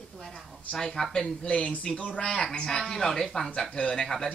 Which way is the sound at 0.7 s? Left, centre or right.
Centre.